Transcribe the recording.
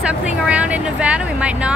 Something around in Nevada, we might not.